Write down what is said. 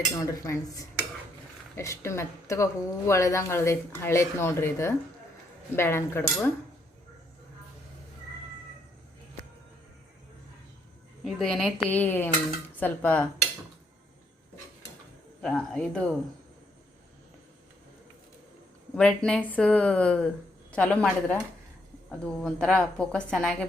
ನೋಡ್ರಿ ಫ್ರೆಂಡ್ಸ್, ಎಷ್ಟು ಮೆತ್ತಗೆ ಹೂವು ಅಳೆದಂಗೆ ಅಳೈತೆ ನೋಡ್ರಿ ಇದು ಬ್ಯಾಳನ್ ಕಡುಬು. ಇದು ಏನೈತಿ ಸ್ವಲ್ಪ ಇದು ಬ್ರೈಟ್ನೆಸ್ ಚಾಲೂ ಮಾಡಿದ್ರೆ ಅದು ಒಂಥರ ಫೋಕಸ್ ಚೆನ್ನಾಗಿ.